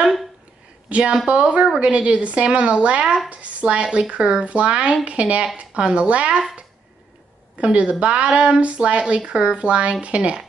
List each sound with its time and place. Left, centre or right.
0.8 s a woman's voice: right
7.5 s a woman's voice: right